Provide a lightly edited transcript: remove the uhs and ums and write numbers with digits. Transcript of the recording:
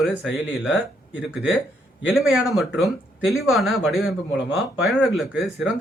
ஒரு செயலியில் இருக்குது. எளிமையான மற்றும் தெளிவான வடிவமைப்பு மூலமாக பயனர்களுக்கு சிறந்த